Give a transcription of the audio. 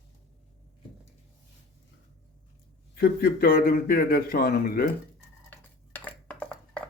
Küp küp doğradığımız bir adet soğanımızı.